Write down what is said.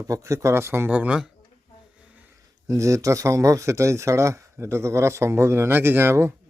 পক্ষে করা সম্ভব নয়। যেটা সম্ভব সেটাই ছাড়া এটা তো করা সম্ভবই নয়, নাকি জানাবো?